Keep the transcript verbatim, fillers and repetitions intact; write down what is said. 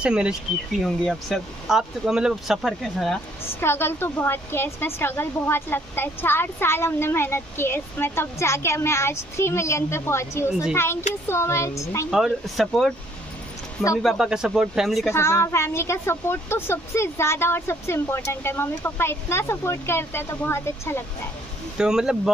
से मैनेज की, की होंगी आप सब, आप तो मतलब सफ़र कैसा रहा? स्ट्रगल तो बहुत किया इसमें, स्ट्रगल बहुत लगता है। चार साल हमने मेहनत की है इसमें, तब जाके मैं आज थ्री मिलियन पे पहुंची हूँ। So thank you so much, thank you. और support, mummy papa का सपोर्ट, फैमिली का सपोर्ट? हाँ, फैमिली का सपोर्ट तो सबसे ज़्यादा और सबसे इम्पोर्टेंट है। मम्मी पापा इतना सपोर्ट करते हैं तो बहुत अच्छा लगता है। तो मतलब।